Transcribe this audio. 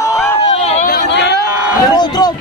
Throw.